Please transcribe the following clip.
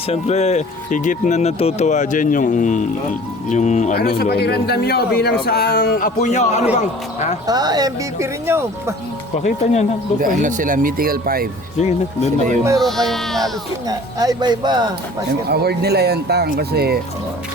Siyempre, higit na natutuwa dyan yung ano, Ano sa lolo. pakiramdam nyo bilang sa ang apo nyo? Ano bang? Ha? Ah, MVP rin nyo. Pakita niya na. Doon kayo. Ano sila, Mythical 5. Sige na, doon na kayo. Mayroon kayong halos yun nga. Ay, iba-iba. Yung award nila yan, Tang, kasi.